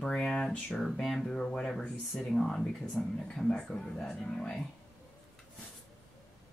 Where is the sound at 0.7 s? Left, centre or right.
Centre.